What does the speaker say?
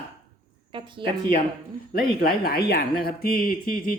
กระเทียม กระเทียม และอีกหลาย ๆ อย่างนะครับที่